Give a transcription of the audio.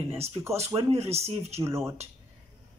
Because when we received you, Lord,